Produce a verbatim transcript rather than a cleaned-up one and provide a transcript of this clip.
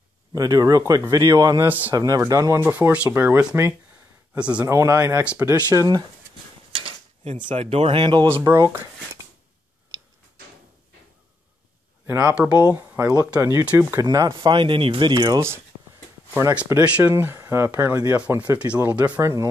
I'm going to do a real quick video on this. I've never done one before, so bear with me. This is an oh nine Expedition. Inside door handle was broke. Inoperable. I looked on YouTube, could not find any videos for an Expedition. Uh, apparently the F one fifty is a little different and